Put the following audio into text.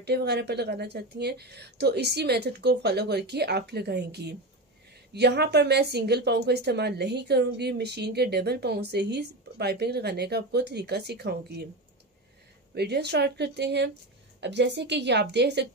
वगैरह पर लगाना चाहती हैं तो इसी मेथड को फॉलो करके आप लगाएंगी। यहाँ पर मैं सिंगल पाँव का इस्तेमाल नहीं करूँगी, मशीन के डबल पाँव से ही पाइपिंग लगाने का आपको तरीका सिखाऊंगी। वीडियो स्टार्ट करते हैं। अब जैसे कि ये आप देख सकते